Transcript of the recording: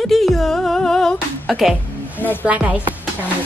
Video. Okay. Nice black eyes.